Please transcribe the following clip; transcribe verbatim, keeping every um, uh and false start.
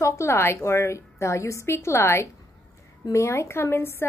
Talk like or uh, you speak like, "May I come in, sir?"